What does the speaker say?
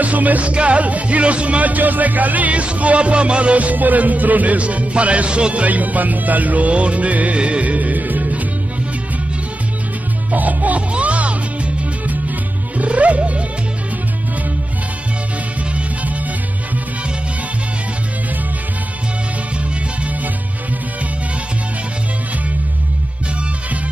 Su mezcal y los machos de Jalisco apamados por entrones, para eso traen pantalones.